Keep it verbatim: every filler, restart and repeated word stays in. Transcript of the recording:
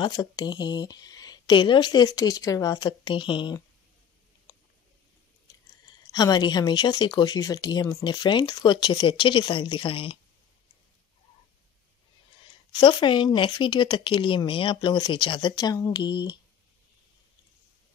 सकते हैं, टेलर से स्टिच करवा सकते हैं। हमारी हमेशा से कोशिश होती है हम अपने फ्रेंड्स को अच्छे से अच्छे डिज़ाइन दिखाएं। So friend, next video तक के लिए मैं आप लोगों से इजाज़त चाहूँगी।